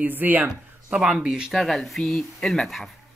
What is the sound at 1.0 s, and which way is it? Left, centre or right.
Speech, centre.